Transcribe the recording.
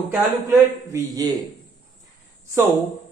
To calculate VA. So